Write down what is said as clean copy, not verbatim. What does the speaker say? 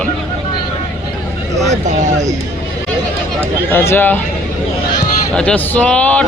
Raja, Raja shot.